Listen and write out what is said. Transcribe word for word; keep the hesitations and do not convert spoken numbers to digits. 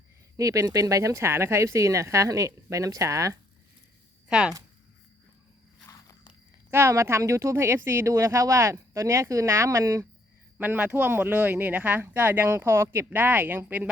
นี่เป็นเป็นใบช้ำฉานะคะ FC นะคะนี่ใบน้ำฉา ค่ะ ก็มาทำ YouTube ให้ FC ดูนะคะ ว่าตอนนี้คือน้ำมัน มันมาท่วมหมดเลยนี่นะคะ ก็ยังพอเก็บได้ยังเป็น